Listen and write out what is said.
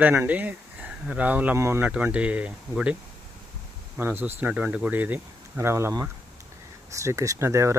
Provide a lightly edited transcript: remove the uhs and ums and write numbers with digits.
ఇదేనండి రాములమ్మ ఉన్నటువంటి గుడి, మనం చూస్తున్నటువంటి గుడి ఇది రాములమ్మ. శ్రీకృష్ణదేవరాయ.